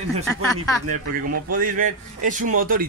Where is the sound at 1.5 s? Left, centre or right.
Right.